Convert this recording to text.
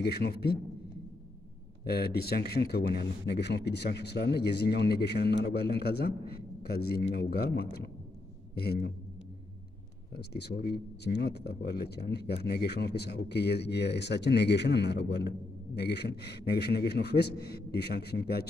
Negation of P disjunction Q ን ያለው negation of P disjunction ስላለ የዚህኛውን negation እናደርጋለን ከዛ ከዚህኛው ጋር ማለት ነው። ይሄኛው እስቲ sorry፣ ይችኛዋ ትጠፋለች። ያ negation of S, okay፣ የ S ኣችን negation እናደርገዋለን። Negation negation negation of S disjunction P።